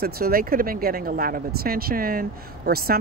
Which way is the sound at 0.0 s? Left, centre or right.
Right.